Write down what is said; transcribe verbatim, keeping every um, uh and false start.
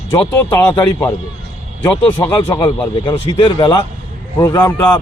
যত তাড়াতাড়ি পারবে, যত সকাল সকাল পারবে, কেন শীতের বেলা প্রোগ্রামটা।